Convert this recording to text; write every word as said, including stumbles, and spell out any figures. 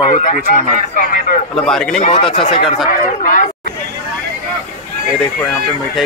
बहुत पूछो मत, मतलब बार्गेनिंग बहुत अच्छा से कर सकते हो। ये देखो यहाँ पे मिठाई।